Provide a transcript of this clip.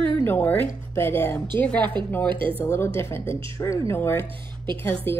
True north, but geographic north is a little different than true north because the